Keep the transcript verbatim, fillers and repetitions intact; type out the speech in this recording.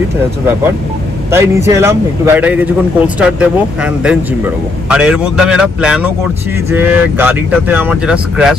হচ্ছে ব্যাপার। তাই নিচে এলাম, একটু গাড়িটাকে কিছুক্ষণ কোল্ড স্টার্ট দেবো and then gym বেরোবো। আর এর মধ্যে আমি একটা প্ল্যানও করছি যে গাড়িটাতে আমার যেটা স্ক্র্যাচ।